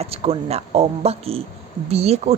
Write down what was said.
রাজকন্যা অম্বাকে বিয়ে।